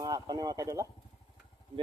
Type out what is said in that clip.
Mga kani mga kaidol ah.